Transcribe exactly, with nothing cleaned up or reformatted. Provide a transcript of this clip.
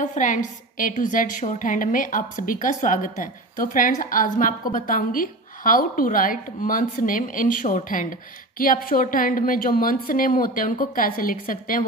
Friends, A to Z shorthand में आप सभी का स्वागत है। तो फ्रेंड्स, आज मैं आपको बताऊंगी how to write months name in shorthand, कि आप शॉर्ट हैंड में जो मंथ्स नेम होते हैं उनको कैसे लिख सकते हैं।